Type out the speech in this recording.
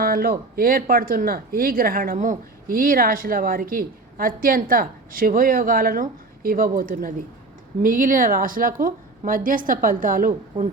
ఏర్పడుతున్న ఈ గ్రహణము ఈ రాశుల వారికి అత్యంత శుభయోగాలను ఇవ్వబోతున్నది. మిగిలిన రాశులకు మధ్యస్థ ఫలితాలు ఉంటాయి.